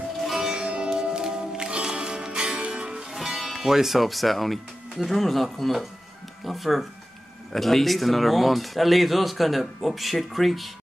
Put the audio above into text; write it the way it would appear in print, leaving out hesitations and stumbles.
Why are you so upset, Oni? The drummer's not coming. Not for at least another month. That leaves us kind of up shit creek.